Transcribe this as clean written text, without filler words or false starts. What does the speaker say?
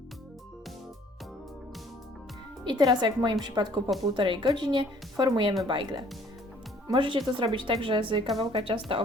I teraz, jak w moim przypadku po 1,5 godzinie, formujemy bajgle. Możecie to zrobić także z kawałka ciasta.